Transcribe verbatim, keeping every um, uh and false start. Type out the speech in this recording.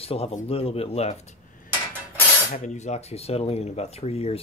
Still have a little bit left. I haven't used oxyacetylene in about three years.